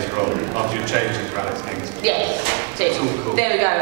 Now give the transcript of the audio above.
Later on, after you've changed it to Alex Kingston. Yes. It's all cool. There we go.